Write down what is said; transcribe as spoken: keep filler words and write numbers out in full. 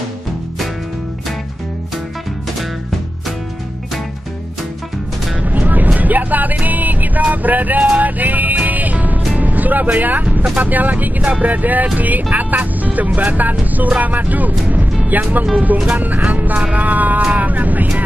Ya, saat ini kita berada di Surabaya, tepatnya lagi kita berada di atas jembatan Suramadu yang menghubungkan antara Surabaya.